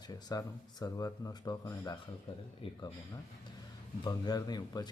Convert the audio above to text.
છે. શાનું? શરૂઆતનો સ્ટોક અને દાખલ કરેલ એકમોના. ભંગારની ઉપજ.